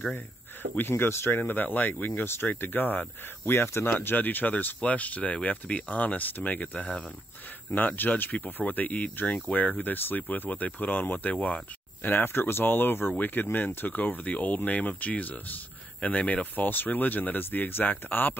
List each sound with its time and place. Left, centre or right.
0.7 s speech: left
1.4 s speech: left
3.5 s speech: left
7.7 s speech: left
12.1 s speech: left